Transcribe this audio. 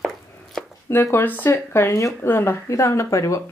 ഇത് കുഴച്ച് കഴിഞ്ഞു. ഇത് കണ്ടോ, ഇതാണ് പരുവം.